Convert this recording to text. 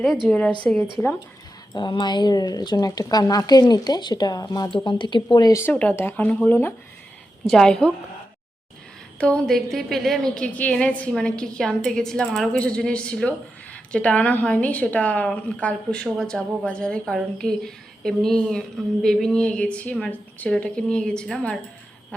জুয়েলার্সে গেছিলাম মায়ের জন্য একটা নাকের নিতে, সেটা মা দোকান থেকে পরে এসছে, ওটা দেখানো হলো না। যাই হোক, তো দেখতেই পেলে আমি কি কি এনেছি, মানে কি কি আনতে গেছিলাম। আরও কিছু জিনিস ছিল যেটা আনা হয়নি, সেটা কাল পরশু আবার যাবো বাজারে, কারণ কি এমনি বেবি নিয়ে গেছি, আমার ছেলেটাকে নিয়ে গেছিলাম, আর।